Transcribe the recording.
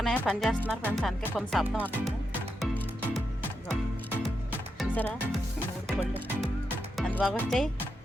పని చేస్తున్నారు ఫ్రెండ్స్, అందుకే కొంత శబ్దం వస్తుంది. ఇదిగో, చూసారా మూడు పళ్ళు ఎంత బాగా వచ్చాయి.